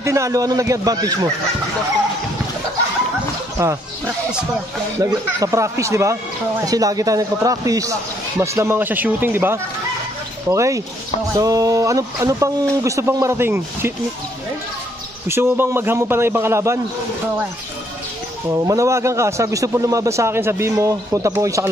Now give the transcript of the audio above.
Tinalo, ano naging advantage mo? Ah, Practice ko. Sa practice, di ba? Okay. Kasi lagi tayo nagpa-practice, mas lamang sa shooting, di ba? Okay. So, ano pang gusto pang marating? Gusto mo bang maghamon pa ng ibang kalaban? Okay. O, manawagan ka sa gusto pong lumaban sa akin, sabihin mo, punta po kayo sa